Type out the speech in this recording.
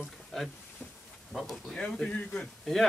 Probably. Yeah, we can hear you good. Yeah.